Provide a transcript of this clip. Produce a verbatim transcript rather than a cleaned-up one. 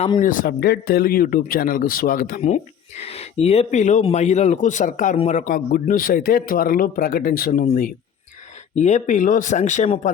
News update Telugu YouTube ఛానల్కు స్వాగతము. ఏపీలో మహిళలకు సర్కార్ మరొక గుడ్ న్యూస్ అయితే త్వరలో ప్రకటించనుంది. ఏపీలో సంక్షేమ.